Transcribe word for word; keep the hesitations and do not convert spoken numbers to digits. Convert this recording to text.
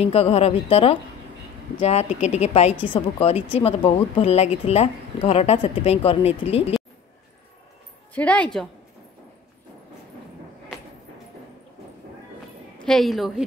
ଘର ଭିତର ଯାହା ଟିକେ ଟିକେ ପାଇଛି ସବୁ କରିଛି। ମୋତେ ବହୁତ ଭଲ ଲାଗିଥିଲା ଘରଟା, ସେଥିପାଇଁ କରିନେଇଥିଲି। ଛିଡ଼ା ହେଇଛ ହେଇଲୋ।